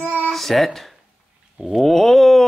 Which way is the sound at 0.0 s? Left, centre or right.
Right.